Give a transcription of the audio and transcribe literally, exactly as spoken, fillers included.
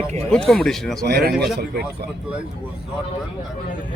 ಕೂತ್ಕೊಂಬಿಡಿ ಶ್ರೀನಿವಾಸ್, ಒಂದೆರಡು ನಿಮಿಷ. ಸ್ವಲ್ಪ ಇಟ್ಕೊ. Hospitalized, was not well. I went.